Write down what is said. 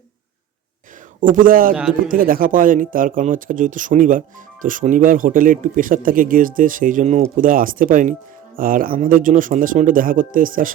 অপুদা দুপুর থেকে দেখা পাওয়া যায়নি, তার কারণ হচ্ছে যেহেতু শনিবার, তো শনিবার হোটেলে একটু প্রেশার থাকে গেস্টদের, সেই জন্য অপুদা আসতে পারেনি। আর আমাদের জন্য সন্ধ্যার সময় একটু দেখা করতে এসেছে। আর।